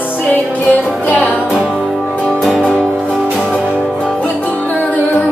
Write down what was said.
Sinking down with the murder.